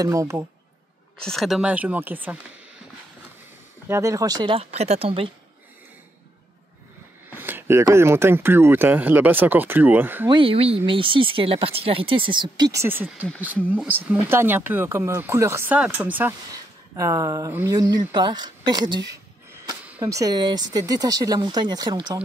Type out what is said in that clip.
Tellement beau. Ce serait dommage de manquer ça. Regardez le rocher là, prêt à tomber. Il y a quoi des montagnes plus hautes, hein? Là-bas, c'est encore plus haut. Hein. Oui, mais ici, ce qui est la particularité, c'est ce pic, c'est cette montagne un peu comme couleur sable, comme ça, au milieu de nulle part, perdue. Comme si elle s'était détachée de la montagne il y a très longtemps.